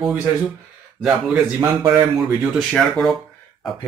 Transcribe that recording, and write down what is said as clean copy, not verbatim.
ক'ব বিচাৰিছোঁ যে আপোনালোকে যিমান পাৰে মোৰ ভিডিঅ'টো শ্বেয়াৰ কৰক।